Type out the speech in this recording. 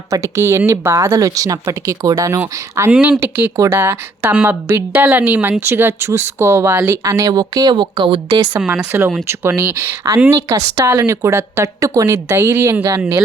ఎన్ని బాధలు వచ్చినప్పటికీ కూడాను అన్నింటికీ కూడా తమ బిడ్డలని మంచిగా చూసుకోవాలి అనే ఒకే ఒక్క ఉద్దేశం మనసులో ఉంచుకొని అన్ని కష్టాలని కూడా తట్టుకొని ధైర్యంగా.